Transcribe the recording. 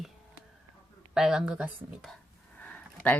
빨간 것 같습니다.